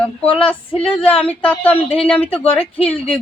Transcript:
পলাশ ছিল যে আমি তা তো আমি দেখিনি, আমি তো ঘরে খিল।